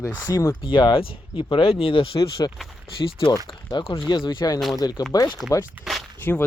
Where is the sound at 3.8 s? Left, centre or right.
Left.